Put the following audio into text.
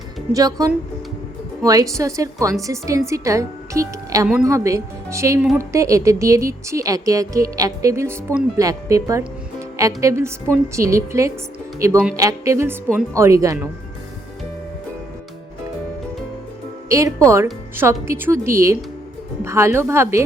যখন হোয়াইট সসের কনসিস্টেন্সিটা ঠিক এমন হবে, সেই মুহূর্তে এতে দিয়ে দিচ্ছি একে একে 1 table spoon black pepper, 1 table spoon chilli flakes এবং 1 table spoon oregano. এরপর সব কিছু দিয়ে ভালোভাবে।